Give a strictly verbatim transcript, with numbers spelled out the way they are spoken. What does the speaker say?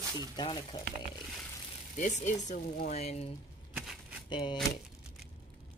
The Donica bag. This is the one that